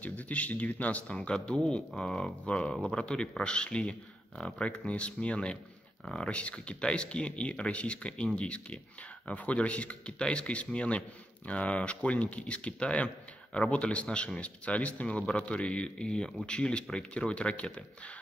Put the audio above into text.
В 2019 году в лаборатории прошли проектные смены российско-китайские и российско-индийские. В ходе российско-китайской смены школьники из Китая работали с нашими специалистами лаборатории и учились проектировать ракеты.